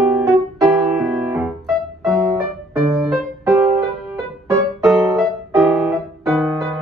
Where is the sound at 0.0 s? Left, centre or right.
Centre.